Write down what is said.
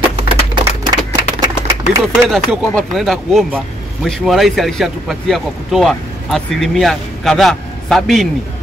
Hizo fedha sio kwamba tunaenda kuomba, Mheshimiwa Rais alishatupatia kwa kutoa asilimia kadhaa 70.